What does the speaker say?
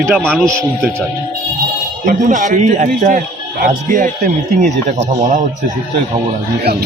এটা মানুষ শুনতে চায়। কিন্তু সেই একটা আজকে একটা মিটিংয়ে যেটা কথা বলা হচ্ছে, সূত্রের খবর রাজনীতি।